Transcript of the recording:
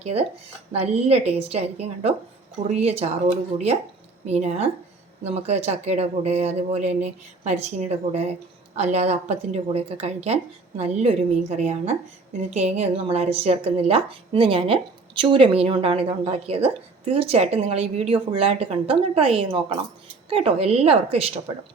നല്ല ടേസ്റ്റായിരിക്കും കണ്ടോ. കുറിയ ചാറോട് കൂടിയ മീനാണ്. നമുക്ക് ചക്കയുടെ കൂടെ, അതുപോലെ തന്നെ മരിച്ചീനിയുടെ കൂടെ, അല്ലാതെ അപ്പത്തിന്റെ കൂടെയൊക്കെ കഴിക്കാൻ നല്ലൊരു മീൻ കറിയാണ്. ഇതിന് തേങ്ങയൊന്നും നമ്മൾ അരച്ച് ചേർക്കുന്നില്ല. ഇന്ന് ഞാൻ ചൂര മീൻ കൊണ്ടാണ് ഇത് ഉണ്ടാക്കിയത്. തീർച്ചയായിട്ടും നിങ്ങൾ ഈ വീഡിയോ ഫുള്ളായിട്ട് കണ്ടിട്ടൊന്ന് ട്രൈ ചെയ്ത് നോക്കണം കേട്ടോ. എല്ലാവർക്കും ഇഷ്ടപ്പെടും.